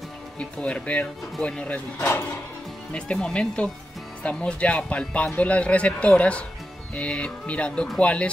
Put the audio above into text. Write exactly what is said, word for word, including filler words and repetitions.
y poder ver buenos resultados. En este momento estamos ya palpando las receptoras, eh, mirando cuáles.